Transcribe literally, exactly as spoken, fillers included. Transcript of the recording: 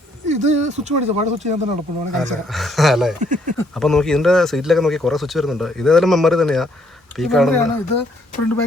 ഇത് സ്വിച്ച് മേടിച്ച പഴയ സ്വിച്ച് ഞാൻ തന്നെ നടപ്പുള്ളൂ, വേണേൽ കാണിച്ചു തരാം. അല്ലേ? അപ്പം നോക്കി, ഇതിന്റെ സീറ്റിലൊക്കെ നോക്കി കുറേ സ്വിച്ച് വരുന്നുണ്ട്. ഇതേതായാലും മെമ്മറി തന്നെയാണ്. അപ്പോൾ ഈ കാണുന്ന ഇത് ഫ്രണ്ട്.